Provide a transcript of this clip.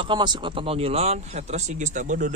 Belakang masih kelihatan tonjolan, headrest gazebo.